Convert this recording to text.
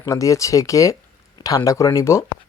দিয়ে ছেঁকে ঠান্ডা করে নিব।